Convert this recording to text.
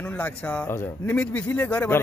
लाग्छ। निमित्त विधिले गर्यो भने।